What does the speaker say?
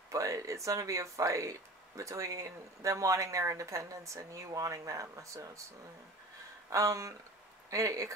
But it's going to be a fight between them wanting their independence and you wanting them. So it